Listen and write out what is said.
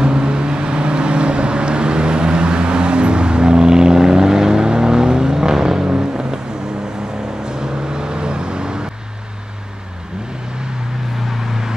(no speech)